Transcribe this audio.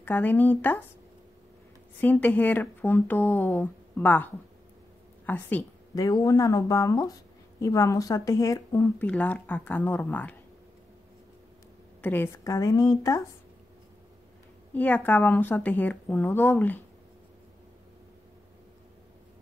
Cadenitas sin tejer punto bajo. Así, de una nos vamos y vamos a tejer un pilar acá normal. 3 cadenitas y acá vamos a tejer uno doble.